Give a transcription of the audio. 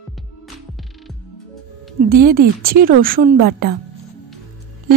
দিয়ে দিচ্ছি রসুন বাটা।